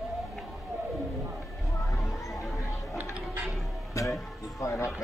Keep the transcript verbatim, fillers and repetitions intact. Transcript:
Hey? You find out.